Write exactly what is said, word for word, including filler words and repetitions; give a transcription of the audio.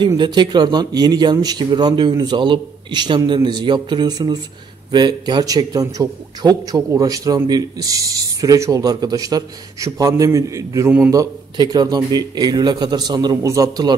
Geldiğimde tekrardan yeni gelmiş gibi randevunuzu alıp işlemlerinizi yaptırıyorsunuz ve gerçekten çok çok çok uğraştıran bir süreç oldu arkadaşlar. Şu pandemi durumunda tekrardan bir Eylül'e kadar sanırım uzattılar.